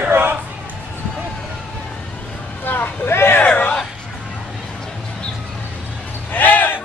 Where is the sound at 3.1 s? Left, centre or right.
Left.